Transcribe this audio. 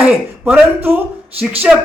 आहे, परंतु शिक्षक.